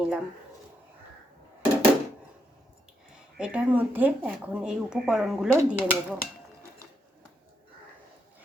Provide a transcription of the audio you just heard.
নিলাম। এটার মধ্যে এখন এই উপকরণগুলো দিয়ে নেব।